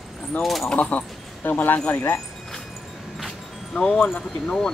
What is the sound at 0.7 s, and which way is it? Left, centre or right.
Speech, left.